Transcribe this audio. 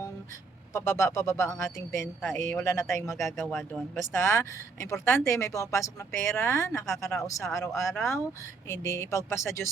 Pababa, pababa ang ating benta, eh, wala na tayong magagawa doon. Basta, importante, may pumapasok na pera, nakakaraos sa araw-araw, hindi ipagpasa Diyos.